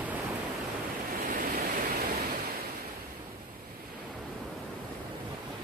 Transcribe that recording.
(no speech)